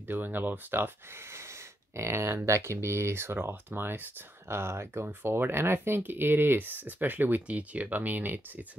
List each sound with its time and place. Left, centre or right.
0.0 s speech: right
1.2 s a sound: right
2.4 s speech: right
3.4 s speech: right
7.4 s speech: right